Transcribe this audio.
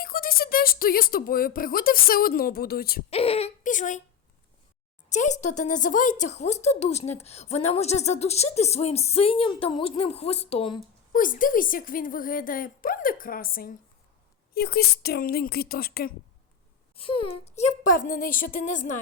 Ти кудись ідеш, то я з тобою. Пригоди все одно будуть. Пішли. Ця істота називається хвостодушник. Вона може задушити своїм синім та мужним хвостом. Ось дивись, як він виглядає, правда красень? Якийсь стрьомненький трошки. Я впевнений, що ти не знаєш.